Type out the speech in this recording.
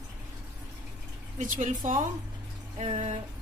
which will form.